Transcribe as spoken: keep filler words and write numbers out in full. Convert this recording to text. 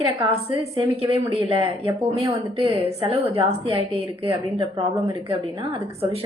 காசு சேமிக்கவே முடியல, எப்பவுமே வந்துட்டு செலவு ஜாஸ்தி ஆயிட்டே இருக்கு அப்படின்ற ப்ராப்ளம் இருக்கு அப்படின்னா அதுக்கு சொல்யூஷன்.